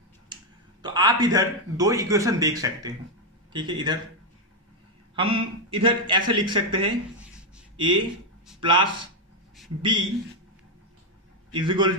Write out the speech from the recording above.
तो आप इधर दो इक्वेशन देख सकते हैं, ठीक है। इधर हम इधर ऐसे लिख सकते हैं a plus b is equal.